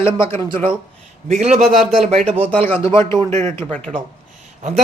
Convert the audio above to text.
పళ్ళెం పక్కన ఉంచడం, మిగిలిన పదార్థాలు బయట భూతాలకు అందుబాటులో ఉండేటట్లు పెట్టడం.